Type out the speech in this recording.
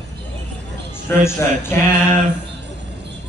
Stretch that calf.